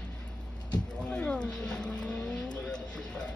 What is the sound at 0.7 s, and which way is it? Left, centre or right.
Vehicle, centre.